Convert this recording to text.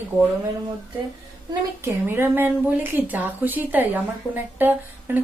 গরমের মধ্যে মানে আমি ক্যামেরাম্যান বলে কি যা খুশি তাই, আমার কোনো একটা মানে।